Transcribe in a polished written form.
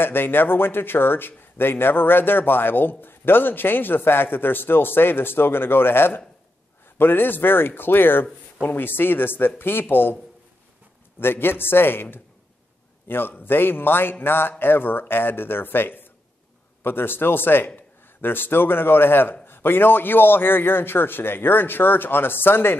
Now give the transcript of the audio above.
They never went to church. They never read their Bible. Doesn't change the fact that they're still saved. They're still going to go to heaven. But it is very clear when we see this that people that get saved, they might not ever add to their faith. But they're still saved. They're still going to go to heaven. But you know what? You all here, you're in church today. You're in church on a Sunday